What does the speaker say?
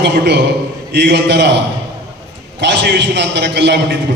ಮಾಡ್ಕೊಂಡ್ಬಿಟ್ಟು ಈಗ ಒಂಥರ ಕಾಶಿ ವಿಶ್ವನಾಥ್ ಥರ ಕಲ್ಲಾಗ್ಬಿಟ್ಟು ನಿಂತ್ಬಿಟ್ಟು.